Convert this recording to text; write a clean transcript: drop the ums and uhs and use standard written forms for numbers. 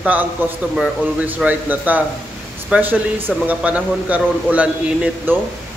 Ta ang customer, always right na ta. Especially sa mga panahon karon, ulan, init, no?